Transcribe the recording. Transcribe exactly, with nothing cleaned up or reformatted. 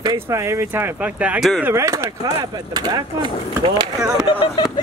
Face plant every time. Fuck that. I can do the regular clap at the back one. Fuck.